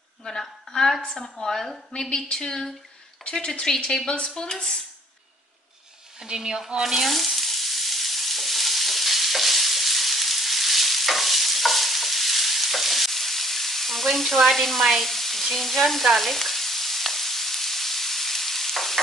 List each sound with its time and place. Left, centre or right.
0.2 s a sound: centre
1.0 s a woman's voice: left
2.0 s a woman's voice: left
2.3 s a woman's voice: left
3.8 s a woman's voice: left
6.1 s speech: right
6.8 s sizzle: centre
7.1 s frying: centre